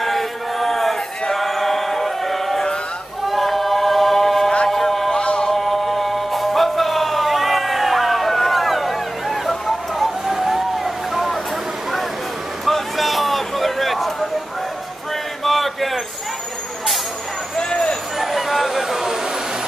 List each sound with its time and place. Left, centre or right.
0.0 s chant: centre
1.3 s choir: centre
3.3 s a capella: centre
4.6 s music: centre
5.2 s music: left
5.5 s music: centre
10.2 s vehicle: centre
12.6 s a sound: centre
15.4 s a sound: centre
17.6 s vehicle: centre
18.1 s a sound: centre